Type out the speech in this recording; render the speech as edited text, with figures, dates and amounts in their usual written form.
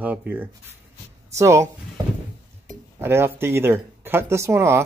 Hub here. So I'd have to either cut this one off.